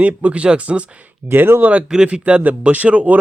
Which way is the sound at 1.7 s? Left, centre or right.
Centre.